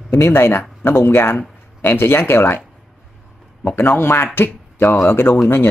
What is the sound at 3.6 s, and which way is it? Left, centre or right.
Speech, left.